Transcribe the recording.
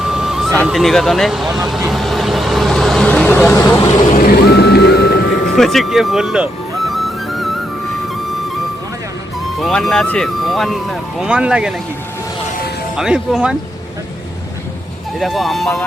শান্তিনিকেতনে। বলছে কে বললো? প্রমাণ না আছে, প্রমাণ প্রমাণ লাগে নাকি? আমি প্রমাণ। এই দেখো আমবাগান।